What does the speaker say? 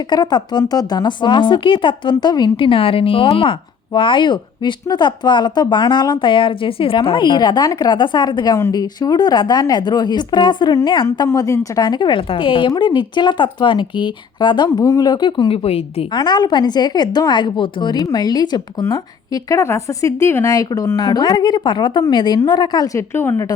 శిఖర తత్వంతో ధనస్సు, వాసుకి తత్వంతో వింటి నారిని, సోమ వాయు విష్ణు తత్వాలతో బాణాలను తయారు చేసి బ్రహ్మ ఈ రథానికి రథసారథిగా ఉండి శివుడు రథాన్ని అధిరోహిస్తూ త్రిపురాసురుణ్ణి అంతమొదించడానికి వెళతారు. యముడి నిశ్చల తత్వానికి రథం భూమిలోకి కుంగిపోయిద్ది. బాణాలు పనిచేయక యుద్ధం ఆగిపోతుంది. మళ్ళీ చెప్పుకుందాం. ఇక్కడ రససిద్ధి వినాయకుడు ఉన్నాడు. కుమారగిరి పర్వతం మీద ఎన్నో రకాల చెట్లు ఉండటం.